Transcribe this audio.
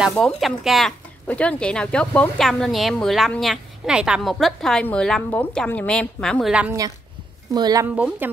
Là 400k. Cô chú anh chị nào chốt 400 lên nhà em 15 nha. Cái này tầm 1 lít thôi, 15 400 giùm em, mã 15 nha. 15 400.